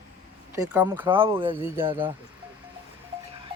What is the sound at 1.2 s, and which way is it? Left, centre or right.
Speech, right.